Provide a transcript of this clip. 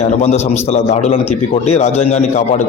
అనుబంధ సంస్థల దాడులను తిప్పికొట్టి రాజ్యాంగాన్ని కాపాడు.